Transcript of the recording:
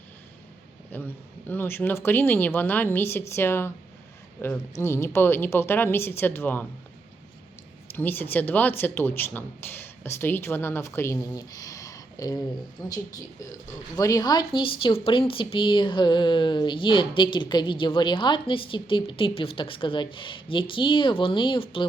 Ну, в общем, на вкоріненні вона місяця, ні, не полтора, місяця два. Місяця два це точно. Стоїть вона на вкоріненні. Значить, варігатність, в принципі, є декілька видів варігатності, типів, так сказати, які вони впливають.